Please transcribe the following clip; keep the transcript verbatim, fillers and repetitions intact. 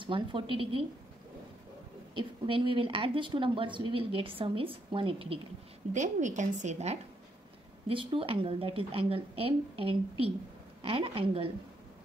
one forty degree. If when we will add these two numbers, we will get sum is one eighty degree. Then we can say that these two angle, that is angle M N T and angle.